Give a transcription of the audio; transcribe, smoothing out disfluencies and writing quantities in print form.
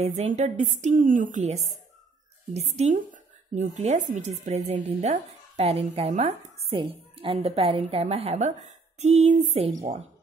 Present a distinct nucleus which is present in the parenchyma cell, and the parenchyma have a thin cell wall.